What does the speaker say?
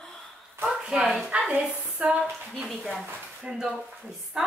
Ok, Vai. Adesso Bibite. Prendo questa.